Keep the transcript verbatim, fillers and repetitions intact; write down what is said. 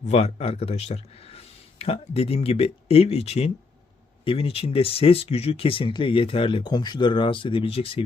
var arkadaşlar. Ha, dediğim gibi ev için, evin içinde ses gücü kesinlikle yeterli. Komşuları rahatsız edebilecek seviyede.